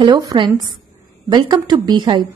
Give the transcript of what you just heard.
Hello friends, welcome to Beehive.